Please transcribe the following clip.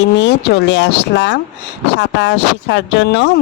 নিয়ে চলে আসলাম সাঁতার শেখার জন্য।